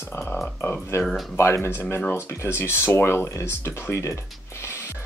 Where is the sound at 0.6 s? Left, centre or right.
Left.